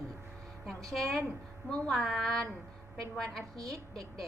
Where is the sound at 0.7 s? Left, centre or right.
Centre.